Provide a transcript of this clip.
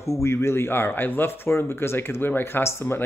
Who we really are. I love Purim because I could wear my costume and